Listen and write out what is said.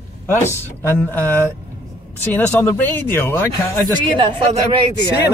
Us and seeing us on the radio. I can't. I just seeing us on the radio. Seeing